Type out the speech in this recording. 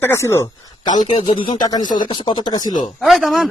টাকা ছিল? কালকে যে দুজন টাকা নিছে ওদের কাছে কত টাকা ছিল?